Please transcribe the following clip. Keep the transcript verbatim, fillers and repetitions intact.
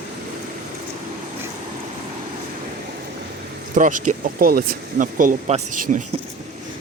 Трошки околиць навколо Пасічної.